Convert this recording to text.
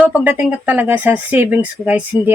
So pagdating ka talaga sa savings ko guys, hindi